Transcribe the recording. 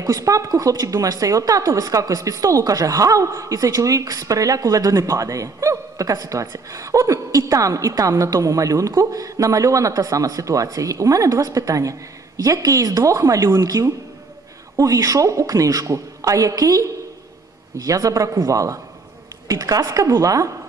Якусь папку, хлопчик думає, що це його тато, вискакує з-під столу, каже «гав», і цей чоловік з переляку ледве не падає. Ну, така ситуація. От і там, і там на тому малюнку намальована та сама ситуація. У мене до вас питання. Який з двох малюнків увійшов у книжку, а який я забракувала? Підказка була.